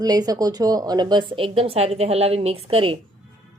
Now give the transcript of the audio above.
લઈ શકો છો. અને બસ એકદમ સારી રીતે હલાવી મિક્સ કરી.